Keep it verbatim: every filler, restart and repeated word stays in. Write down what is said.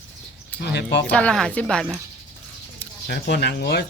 เฮ็ดพอ จานละห้าสิบบาทไหม เฮ็ดพอหนังโว้ย